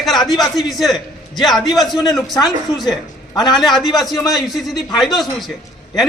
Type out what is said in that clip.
આદિવાસી વિશે જે આદિવાસીઓને નુકસાન શું છે અને આને આદિવાસીઓમાં યુસીસીથી ફાયદો શું છે એની.